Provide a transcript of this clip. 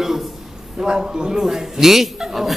Di?